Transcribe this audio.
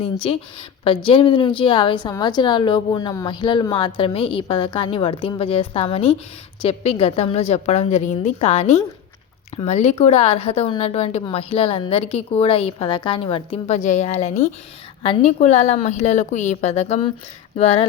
18 నుంచి 50 సంవత్సరాల లోపు ఉన్న మహిళలు మాత్రమే ఈ పథకాన్ని వర్తింపజేస్తామని చెప్పి గతంలో చెప్పడం జరిగింది. కానీ మళ్ళీ కూడా అర్హత ఉన్నటువంటి మహిళలందరికీ కూడా ఈ పథకాన్ని వర్తింపజేయాలని, అన్ని కులాల మహిళలకు ఈ పథకం ద్వారా.